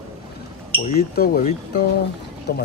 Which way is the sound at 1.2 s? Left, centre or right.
Left.